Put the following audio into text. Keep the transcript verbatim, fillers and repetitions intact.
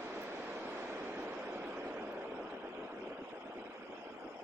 (no speech)